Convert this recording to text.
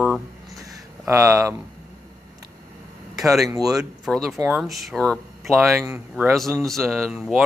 Cutting wood for the forms or applying resins and